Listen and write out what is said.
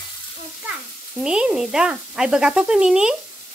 Mini, da. Ai băgat-o pe Mini?